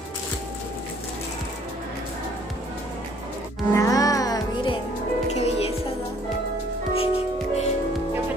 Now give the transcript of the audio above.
Ah, miren, qué belleza, ¿no?